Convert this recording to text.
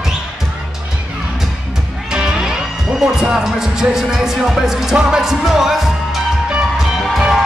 One more time for Mr. Jason Acey on bass guitar. Make some noise.